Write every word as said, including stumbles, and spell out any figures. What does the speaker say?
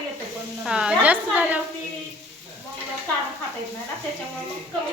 येतं पण हा, जास्त झाल्यावर? ती मग कारण खाता येत नाही ना, त्याच्यामुळे मग कमी.